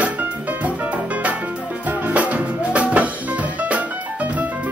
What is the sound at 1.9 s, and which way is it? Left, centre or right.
Music, right.